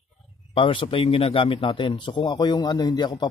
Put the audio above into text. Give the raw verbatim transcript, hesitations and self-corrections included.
Power supply yung ginagamit natin. So kung ako yung ano, hindi ako.